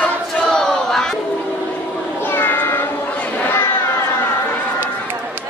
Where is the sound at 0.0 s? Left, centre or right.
Centre.